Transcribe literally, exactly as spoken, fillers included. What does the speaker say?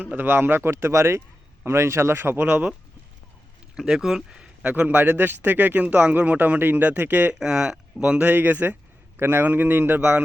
অথবা আমরা করতে পারি, আমরা ইনশাল্লাহ সফল হব। দেখুন, এখন বাইরের দেশ থেকে কিন্তু আঙ্গুর মোটামুটি ইন্ডিয়া থেকে বন্ধ হয়ে গেছে, কারণ এখন কিন্তু ইন্ডিয়ার বাগান।